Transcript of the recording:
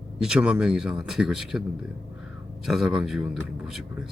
2천만 명 이상한테 이거 시켰는데요. 자살방지 요원들을 모집을 해서.